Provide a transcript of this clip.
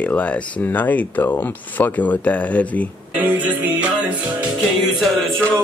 Last night though, I'm fucking with that heavy. Can you just be honest? Can you tell the truth?